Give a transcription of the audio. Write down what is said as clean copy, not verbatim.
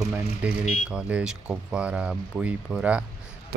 Government degree college Kupwara Buipora.